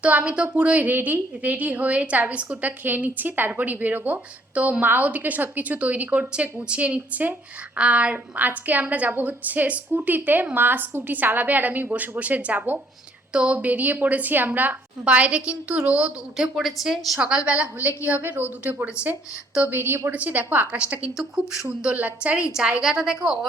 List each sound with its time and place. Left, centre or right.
0.1 s a woman's voice: right
0.9 s a woman's voice: right
8.1 s a woman's voice: right
15.0 s a woman's voice: right
16.6 s a woman's voice: centre; by 20.0 s right
20.1 s a woman's voice: right
20.7 s a woman's voice: right
22.8 s a woman's voice: centre